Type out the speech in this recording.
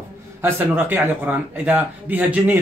هسه نرقي على القرآن، إذا بها جنيه.